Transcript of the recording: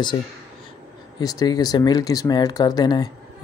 इस तरीके से मिल्क इसमें ऐड कर देना है।